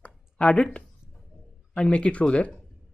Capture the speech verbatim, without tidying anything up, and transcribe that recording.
Add it and make it flow there.